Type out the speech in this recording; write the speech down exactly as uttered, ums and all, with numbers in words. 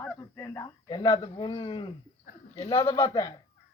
பார்த்துட்டேன்டா. என்னது புண் என்னத பார்த்த?